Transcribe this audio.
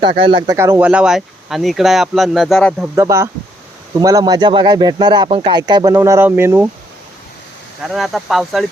टाकायला लागतं, कारण वलावा आहे. आणि इकडं आहे आपला नजारा, धबधबा. तुम्हाला मजा बघायला भेटणार आहे. आपण काय काय बनवणार आहोत मेनू, कारण आता पावसाळी.